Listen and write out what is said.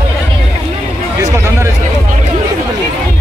తీసుకో తొందర.